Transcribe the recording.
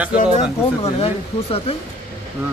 Sizlarni ham Yaqinroqdan ko'rsataylik. Ko'rsating.